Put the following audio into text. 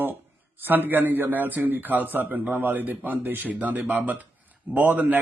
سنت گیانی جرنیل سنگھ جی خالصہ بھنڈراں والے دے پنتھ دے شہیداں دے بابت بہت۔